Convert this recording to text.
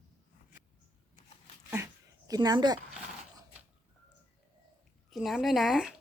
อ่ะกินน้ำด้วย กินน้ำด้วยนะ